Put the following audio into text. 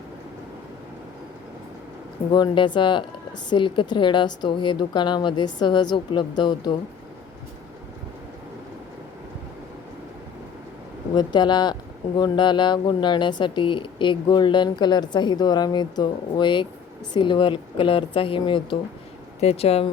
गोंड्याचा silk thread असतो, हे दुकानामध्ये सहज उपलब्ध होतो व त्याला गोंडाला गुंडाळण्यासाठी एक गोल्डन कलरचाही दोरा मिळतो व एक सिल्वर कलरचाही मिळतो. त्याच्या.